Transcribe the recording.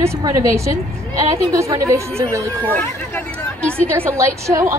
There's some renovations, and I think those renovations are really cool. You see there's a light show on